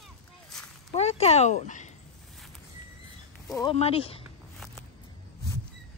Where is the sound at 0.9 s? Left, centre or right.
Left.